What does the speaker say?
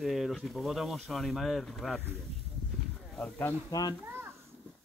Los hipopótamos son animales rápidos. Alcanzan.